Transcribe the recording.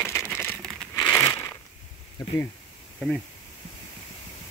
Up here. Come here.